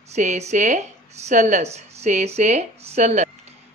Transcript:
से सरस, से सरस।